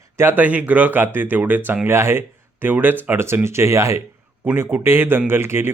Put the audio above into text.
त्यातही गृह खाते तेवढेच चांगले आहे, तेवढेच अडचणीचेही आहे. कुणी कुठेही दंगल केली.